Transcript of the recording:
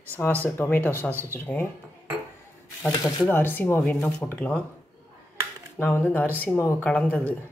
Sauce, tomato sauce வச்சுருக்கேன். அதுக்கடுத்தது அரிசி மாவு வேணுன்னா போட்டுக்கலாம். நான் வந்து இந்த அரிசி மாவு கலந்தது.